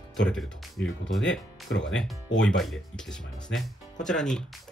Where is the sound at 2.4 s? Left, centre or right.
Centre.